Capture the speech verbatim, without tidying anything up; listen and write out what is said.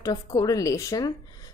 Of correlation.